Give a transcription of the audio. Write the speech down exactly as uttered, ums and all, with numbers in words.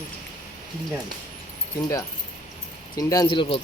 তিনটা। তিনটা তিনটা আনছিল।